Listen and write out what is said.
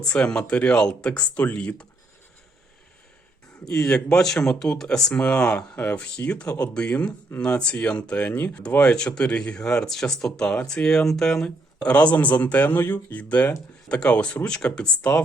Це матеріал текстоліт. І як бачимо, тут SMA вхід 1 на цій антені, 2,4 ГГц частота цієї антени. Разом з антеною йде така ось ручка, підставка.